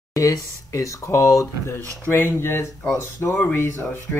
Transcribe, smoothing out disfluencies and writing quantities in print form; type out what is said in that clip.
This is called The Strangest or Stories of Strangers.